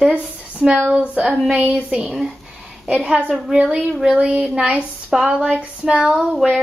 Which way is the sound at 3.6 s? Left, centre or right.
Right.